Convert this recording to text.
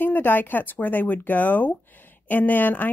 The die cuts where they would go, and then I